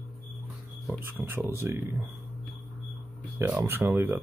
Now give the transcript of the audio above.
Whoops, Control Z. Yeah, I'm just gonna leave that.